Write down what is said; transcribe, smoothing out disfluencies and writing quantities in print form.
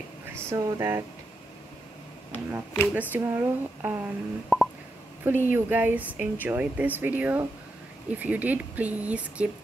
So that I'm not clueless tomorrow. Hopefully you guys enjoyed this video. If you did, please give